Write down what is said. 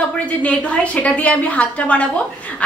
কাপড়ের যে নেট হয় সেটা দিয়ে আমি হাতটা বানাবো।